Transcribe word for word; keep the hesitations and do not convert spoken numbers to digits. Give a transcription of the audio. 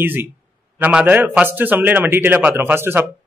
Easy. நம்ம அதை first சம்லேயே நம்ம டீட்டெயிலாக பார்த்துருவோம். First sub.